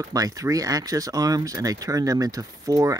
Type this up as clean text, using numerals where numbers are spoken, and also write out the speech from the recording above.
My 3-axis arms and I turned them into 4